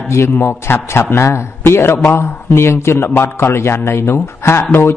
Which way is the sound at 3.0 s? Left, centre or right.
Left.